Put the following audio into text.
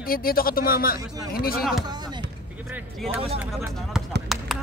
Dito ka tumama. Hindi sito. Sige, labas lang, labas lang, labas lang.